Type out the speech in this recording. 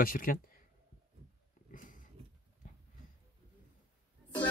Uğraşırken.